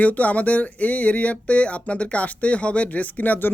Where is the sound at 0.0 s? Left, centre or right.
Left.